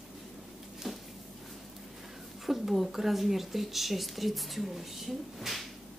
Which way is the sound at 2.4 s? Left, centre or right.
Centre.